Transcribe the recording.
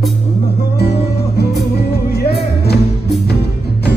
Oh, yeah.